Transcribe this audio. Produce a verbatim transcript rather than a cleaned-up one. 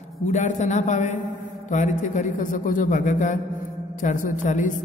ઉડાડતા ના ફાવે તો આ રીતે કરી શકો છો ભાગાકાર ચારસો ચાલીસ.